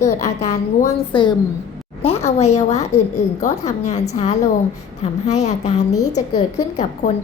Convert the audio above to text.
กิดอาการง่วงซึม และอวัยวะอื่นๆ ก็ทำงานช้าลงทำให้อาการนี้จะเกิดขึ้นกับคน